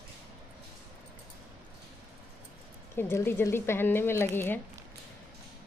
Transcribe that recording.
कि जल्दी जल्दी पहनने में लगी है।